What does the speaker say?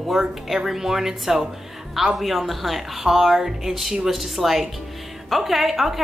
Work every morning, so I'll be on the hunt hard. And she was just like, okay,